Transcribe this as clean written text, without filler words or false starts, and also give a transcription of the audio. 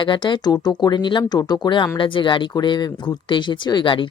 জায়গাটায় টোটো করে নিলাম। টোটো করে আমরা যে গাড়ি করে ঘুরতে এসেছি ওই গাড়ির।